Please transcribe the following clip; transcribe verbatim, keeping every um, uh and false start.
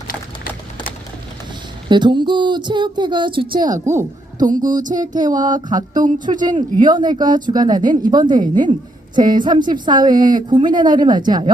네, 동구체육회가 주최하고 동구체육회와 각동추진위원회가 주관하는 이번 대회는 제삼십사 회 구민의 날을 맞이하여